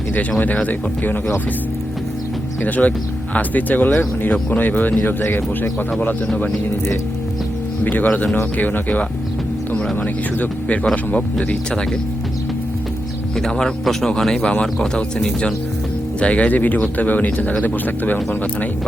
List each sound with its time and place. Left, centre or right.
0.1 s speech: left
2.6 s speech: left
8.0 s speech: left
9.7 s speech: centre
10.9 s speech: left
13.3 s speech: centre; by 18.2 s left